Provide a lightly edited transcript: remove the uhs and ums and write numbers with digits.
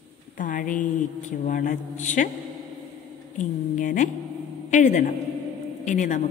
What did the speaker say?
താഴേക്ക് വളച്ച് ഇങ്ങനെ എഴുതണം. ഇനി നമുക്ക്